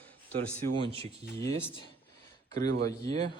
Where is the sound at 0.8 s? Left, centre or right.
Right.